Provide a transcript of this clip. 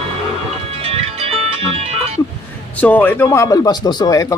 So, ito mga balbas to. So, ito.